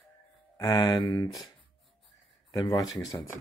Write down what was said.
And then writing a sentence.